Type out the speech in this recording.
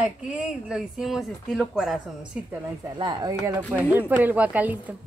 Aquí lo hicimos estilo corazoncito la ensalada. Óigalo pues. Por el guacalito.